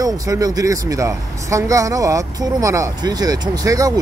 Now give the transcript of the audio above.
내용 설명드리겠습니다. 상가 하나와 투룸 하나, 주인세대 총 3가구.